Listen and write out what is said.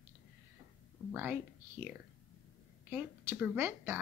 Right here. Okay, to prevent that,